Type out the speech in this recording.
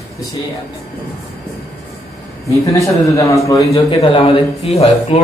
তো সেই মিথেনের সাথে যদি আমরা ক্লোরিন যোগ করি তাহলে আমাদের কি হয়?